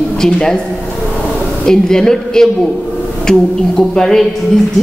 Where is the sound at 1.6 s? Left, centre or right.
Centre.